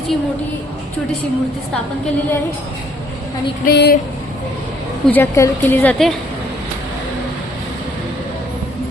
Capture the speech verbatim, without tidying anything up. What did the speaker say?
ची मोठी छोटीशी मूर्ती स्थापन केलेली आहे आणि इकडे पूजा केली जाते.